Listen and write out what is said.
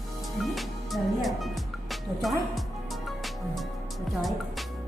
อันนี้เราเรียกตัวจ้อย ตัวจ้อย